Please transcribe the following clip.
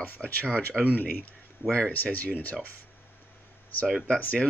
A charge only where it says unit off. So that's the